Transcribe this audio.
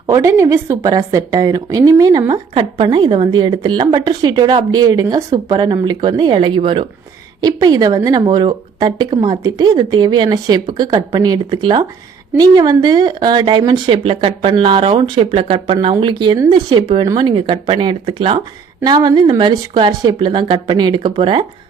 உடனேவே சூப்பராக செட் ஆயிரும். இனிமேல் நம்ம கட் பண்ண இதை வந்து எடுத்துடலாம். பட்டர் ஷீட்டோட அப்படியே எடுங்க, சூப்பராக நம்மளுக்கு வந்து இலகி வரும். இப்போ இதை வந்து நம்ம ஒரு தட்டுக்கு மாற்றிட்டு இதை தேவையான ஷேப்புக்கு கட் பண்ணி எடுத்துக்கலாம். நீங்கள் வந்து டைமண்ட் ஷேப்பில் கட் பண்ணலாம், ரவுண்ட் ஷேப்பில் கட் பண்ணலாம். உங்களுக்கு எந்த ஷேப் வேணுமோ நீங்கள் கட் பண்ணி எடுத்துக்கலாம். நான் வந்து இந்த மாதிரி ஸ்கொயர் ஷேப்பில் தான் கட் பண்ணி எடுக்க போகிறேன்.